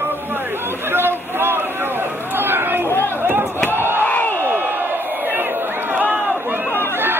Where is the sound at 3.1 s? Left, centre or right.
Right.